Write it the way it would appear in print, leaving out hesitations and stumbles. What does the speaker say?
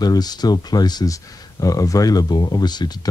There is still places available, obviously, to